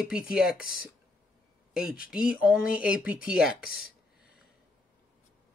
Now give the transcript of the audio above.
aptX HD, only aptX.